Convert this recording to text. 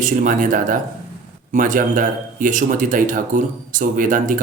माने दादा, माजी आमदार यशोमतीताई ठाकूर, सौ वेदांतिका.